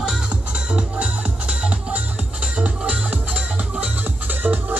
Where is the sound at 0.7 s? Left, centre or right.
Right.